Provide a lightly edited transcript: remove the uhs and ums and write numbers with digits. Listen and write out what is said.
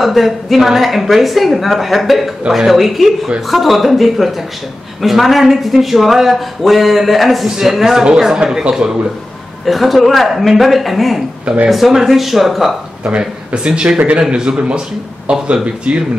قدام دي معناها embracing، ان أنا بحبك وبحتويكي. خطوة قدام دي protection، مش معناها ان انت تمشي ورايا وأنا بس هو صاحب الخطوة الأولى. الخطوة الأولى من باب الأمان. بس هما الاثنين شركاء. تمام، بس انت شايفه كده ان الزوج المصري أفضل بكتير من.